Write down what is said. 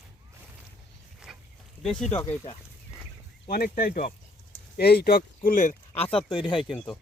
বেশি টক, এটা অনেকটাই টক। এই টক কুলের আচার তৈরি হয় কিন্তু।